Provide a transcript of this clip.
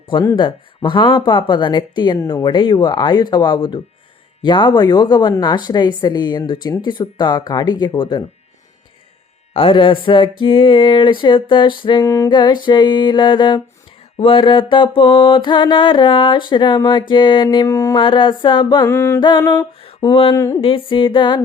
ಕೊಂದ ಮಹಾಪಾಪದ ನೆತ್ತಿಯನ್ನು ಒಡೆಯುವ ಆಯುಧವಾವುದು? ಯಾವ ಯೋಗವನ್ನಾಶ್ರಯಿಸಲಿ ಎಂದು ಚಿಂತಿಸುತ್ತಾ ಕಾಡಿಗೆ ಹೋದನು. ಅರಸ ಕೇಳ್ ಶತಶೃಂಗ ಶೈಲದ ವರತಪೋಧನರಾಶ್ರಮಕ್ಕೆ ನಿಮ್ಮರಸ ಬಂದನು ವಂದಿಸಿದನು.